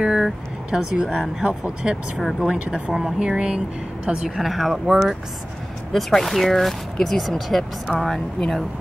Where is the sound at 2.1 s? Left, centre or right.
Centre.